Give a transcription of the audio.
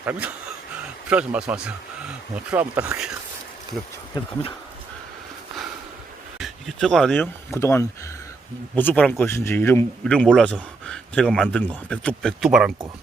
갑니다. 필요하시면 말씀하세요. 필요하면 딱 할게요. 그렇죠. 계속 갑니다. 이게 저거 아니에요? 그동안 무슨 바람꽃인지 이름 몰라서 제가 만든 거. 백두바람꽃.